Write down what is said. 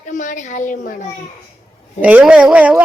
ಮಾಡಿ ಹಾಲಿ ಮಾಡೋದು. ಯವ್ವ ಯವ್ವ ಯವ್ವ.